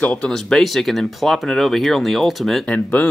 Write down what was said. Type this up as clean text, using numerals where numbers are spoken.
Sculpt on this basic and then plopping it over here on the Ultimate, and boom.